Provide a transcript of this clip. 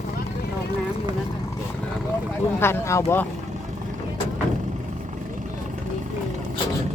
กรอกน้ำอยู่นะคะ ลุงพันธุ์เอาบ่ นี่คือ